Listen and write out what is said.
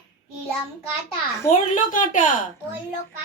দিলাম কাটা। পড়লো কাঁটা। পড়লো।